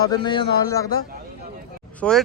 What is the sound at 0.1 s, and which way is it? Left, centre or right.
Speech, centre.